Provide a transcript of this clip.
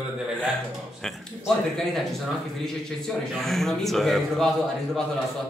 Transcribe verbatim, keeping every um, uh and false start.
Delegato. Poi per carità ci sono anche felici eccezioni, c'è un, un amico che ha Certo. ritrovato, ha ritrovato la sua